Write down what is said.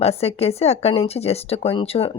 Bus ఎక్కేసి అక్కడి నుంచి జస్ట్ కొంచెం.